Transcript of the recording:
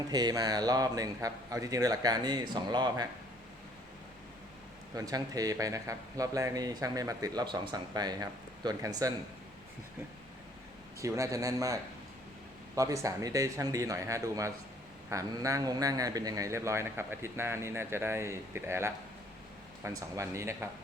เทมารอบหนึ่งครับ เอาจริงๆโดยหลักการนี่2รอบฮะ โดนช่างเทไปนะครับ รอบแรกนี่ช่างไม่มาติดรอบ2สั่งไปครับโดน cancel คิวน่าจะแน่นมาก รอบที่3นี่ได้ช่างดีหน่อยฮะดูมาถามหน้างานเป็นยังไงเรียบร้อยนะครับ อาทิตย์หน้านี่น่าจะได้ติดแอร์ละ วัน2วันนี้นะครับ